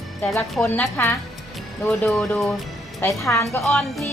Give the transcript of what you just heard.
แต่ละคนนะคะ ดูดูดูสายทานก็อ้อนพี่